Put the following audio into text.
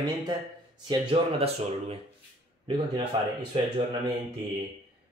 Si aggiorna da solo lui. Lui continua a fare i suoi aggiornamenti.